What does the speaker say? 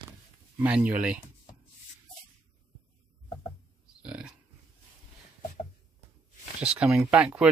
manually. So just coming backwards.